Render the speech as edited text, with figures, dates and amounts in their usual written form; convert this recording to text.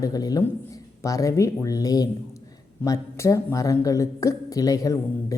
நாடுகளிலும் பரவி உள்ளேன். மற்ற மரங்களுக்குக் கிளைகள் உண்டு.